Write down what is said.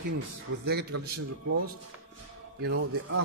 Kings with their traditional clothes. You know, they are.